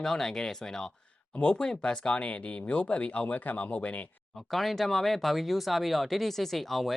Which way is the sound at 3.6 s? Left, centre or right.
Left.